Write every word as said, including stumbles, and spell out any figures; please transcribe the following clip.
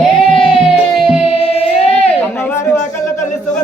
అమ్మవారు ఆ కళ్ళ తల్లి.